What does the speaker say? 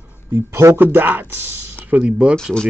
The polka dots for the Bucks, O.J.